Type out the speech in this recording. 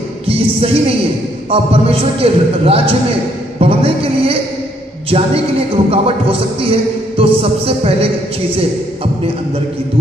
कि ये सही नहीं है और परमेश्वर के राज्य में बढ़ने के लिए, जाने के लिए एक रुकावट हो सकती है, तो सबसे पहले चीजें अपने अंदर की दूर।